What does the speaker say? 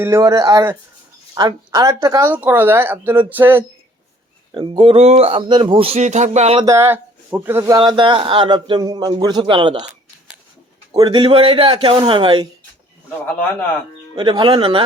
দিলে পরে আর আর আর একটা কাজও করা যায়, আপনার হচ্ছে গরু আপনার ভুসি থাকবে আলাদা, ভুট্টা থাকবে আলাদা, আর আপনার গুঁড়ো থাকবে আলাদা করে দিলে পরে এটা কেমন হয় ভাই? ওটা ভালো হয় না। ওইটা ভালো হয় না? না।